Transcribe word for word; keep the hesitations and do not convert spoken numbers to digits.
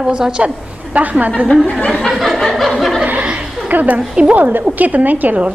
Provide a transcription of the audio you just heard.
Darvoza ochadi. Rahmat dedim. Kirdim. И bo'ldi, u ketimdan kelaverdi.